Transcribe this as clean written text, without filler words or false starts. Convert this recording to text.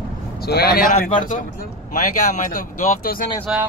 सोया नहीं रात भर तो। मैं क्या, मैं तो 2 हफ्तों से नहीं सोया।